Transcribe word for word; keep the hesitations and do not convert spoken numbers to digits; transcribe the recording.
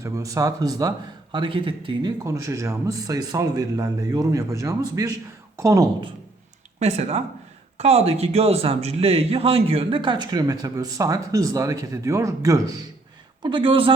Bölü saat hızla hareket ettiğini konuşacağımız, sayısal verilerle yorum yapacağımız bir konu oldu. Mesela K'daki gözlemci L'yi hangi yönde kaç kilometre bölü saat hızla hareket ediyor görür. Burada gözlem